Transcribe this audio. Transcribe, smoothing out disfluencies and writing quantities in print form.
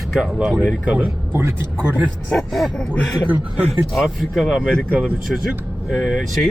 Afrikalı Amerikalı. Politik correct. Political correct. Afrikalı Amerikalı bir çocuk. Şeyi